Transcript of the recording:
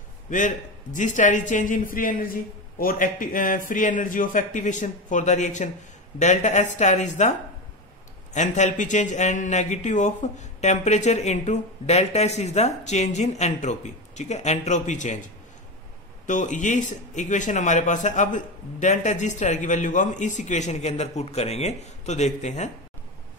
Where G star is change in free energy और free energy of activation for the reaction. Delta S star is the enthalpy change and negative of temperature into delta S is the change in entropy, ठीक है, entropy change. तो ये इस equation हमारे पास है। अब delta G star की value को हम इस इक्वेशन के अंदर पुट करेंगे तो देखते हैं।